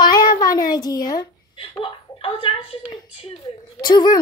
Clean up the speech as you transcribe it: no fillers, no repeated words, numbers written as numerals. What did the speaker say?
I have an idea. What? Oh, Dad just need two rooms. Two rooms.